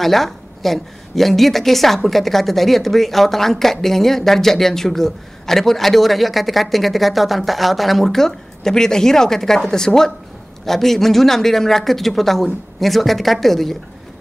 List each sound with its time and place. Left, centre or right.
0.0 s a woman's voice: centre